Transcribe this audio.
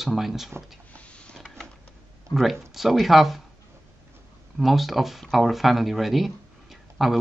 Minus 40. Great, so we have most of our family ready. I will